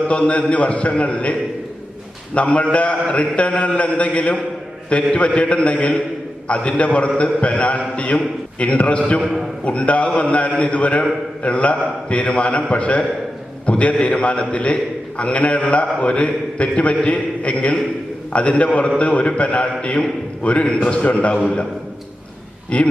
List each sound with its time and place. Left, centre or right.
0.1 s a man's voice: left
22.7 s a man's voice: left